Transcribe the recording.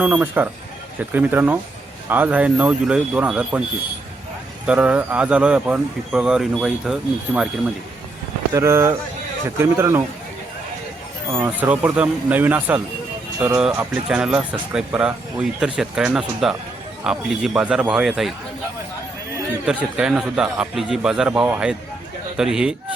नमस्कार शेतकरी मित्रांनो, आज आहे 9 जुलै 2025. तर आज आलो आहे आपण पिंपळगाव रेणुका इथं मिरची मार्केटमध्ये. तर शेतकरी मित्रांनो, सर्वप्रथम नवीन असाल तर आपल्या चॅनलला सबस्क्राईब करा व इतर शेतकऱ्यांनासुद्धा आपली जी बाजारभाव येत आहेत, इतर शेतकऱ्यांनासुद्धा आपली जी बाजारभाव आहेत तर हे.